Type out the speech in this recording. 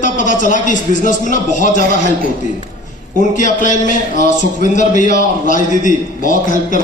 तब पता चला कि इस बिजनेस में ना बहुत ज्यादा हेल्प होती है। उनकी अपलाइन में सुखविंदर भैया और राज दीदी बहुत हेल्प।